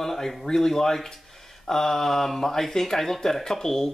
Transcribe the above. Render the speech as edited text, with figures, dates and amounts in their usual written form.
I really liked. I think I looked at a couple